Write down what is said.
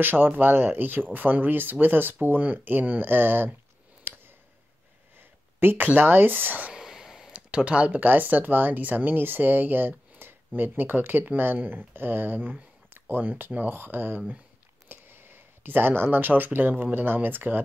Geschaut, weil ich von Reese Witherspoon in Big Lies total begeistert war in dieser Miniserie mit Nicole Kidman und noch dieser einen anderen Schauspielerin, wo mir der Name jetzt gerade